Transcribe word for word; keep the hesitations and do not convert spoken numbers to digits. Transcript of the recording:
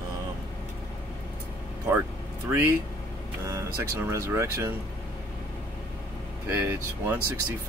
Um, part three, uh, section on resurrection, page one sixty-four.